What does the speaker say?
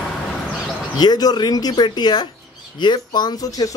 ये जो रिन की पेटी है ये 500-600।